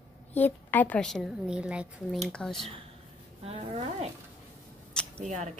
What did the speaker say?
Yep, I personally like flamingos. All right. We got a